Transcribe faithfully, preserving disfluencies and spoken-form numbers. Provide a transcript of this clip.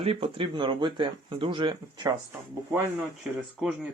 Потрібно робити дуже часто, буквально через кожні.